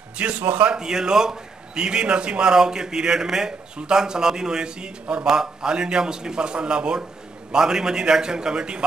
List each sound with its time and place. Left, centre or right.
0.4 s a man's voice: right
0.7 s a man's voice: centre